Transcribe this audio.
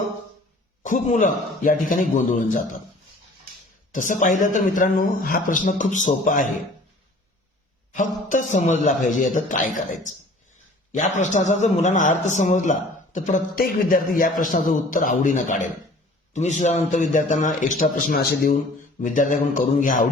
खूप मुलं या ठिकाणी गोंधळून जातात. तसं पाहिलं तर मित्रांनो, हा प्रश्न खूप सोपा आहे, फक्त समजला पाहिजे आता काय करायचं. या प्रश्नाचा जर मुलांना अर्थ समजला तर प्रत्येक विद्यार्थी या प्रश्नाचं उत्तर आवडीनं काढेल. तुम्ही सुद्धा नंतर विद्यार्थ्यांना एक्स्ट्रा प्रश्न असे देऊन विद्यार्थ्यांकडून करून घ्या. आवडी.